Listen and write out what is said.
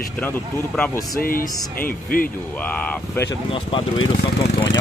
Registrando tudo para vocês em vídeo, a festa do nosso padroeiro Santo Antônio.